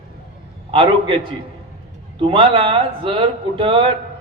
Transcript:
आरोग्याची. तुम्हाला जर कुठं